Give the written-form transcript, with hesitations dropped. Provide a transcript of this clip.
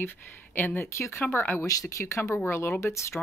And the cucumber, I wish the cucumber were a little bit stronger.